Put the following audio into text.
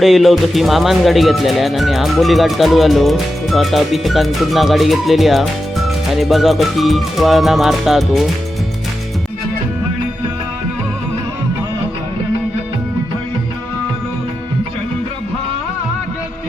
पुढे इलो तशी मामान गाडी घेतलेल्यान आणि आंबोली घाट चालू झालो. तसो आता अभिषेकान पुन्हा गाडी घेतलेली हा आणि बघा कशी वळणा मारता तो. चंद्रभागती.